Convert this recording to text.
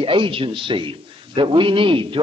Agency that we need to